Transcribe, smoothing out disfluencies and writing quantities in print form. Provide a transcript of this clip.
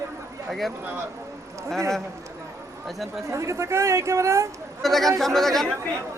থাকেন। হ্যাঁ হ্যাঁ হ্যাঁ, পাইছেন পাইছেন। এদিকে তাকাই, এই ক্যামেরা। দেখেন, সামনে দেখেন।